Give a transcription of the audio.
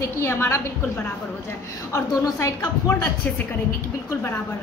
कि ये हमारा बिल्कुल बराबर हो जाए। और दोनों साइड का फोल्ड अच्छे से करेंगे कि बिल्कुल बराबर।